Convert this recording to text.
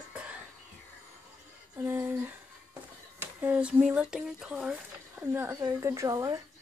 And then here's me lifting a car. I'm not a very good drawer.